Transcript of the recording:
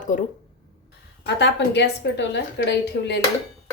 करू. आता आपण गॅस पेटवलाय, कढई ठेवलेली.